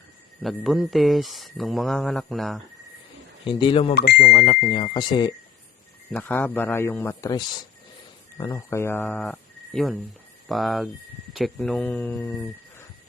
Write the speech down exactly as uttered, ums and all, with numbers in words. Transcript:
Nagbuntis, nung manganganak na, hindi lumabas yung anak niya kasi nakabara yung matres. Ano, kaya yun, pag check nung